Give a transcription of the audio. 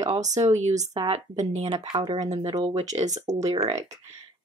I also use that banana powder in the middle, which is Lyric.